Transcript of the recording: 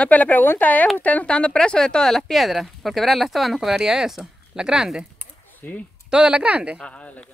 No, pero la pregunta es, ¿usted no está dando precio de todas las piedras? Por quebrarlas todas nos cobraría eso, las grandes. Sí. ¿Todas las grandes? Ajá, las.